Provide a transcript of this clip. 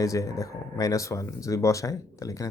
এই যে দেখো -1 যদি বসাই, তাহলে এখানে।